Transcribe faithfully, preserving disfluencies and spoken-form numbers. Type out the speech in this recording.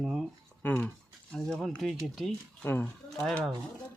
ம். அதுக்கப்புறம் தூக்கி கட்டி ம். தயாராகும்.